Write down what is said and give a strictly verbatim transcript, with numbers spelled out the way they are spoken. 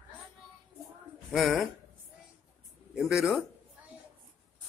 ఆ? ఏం పేరు?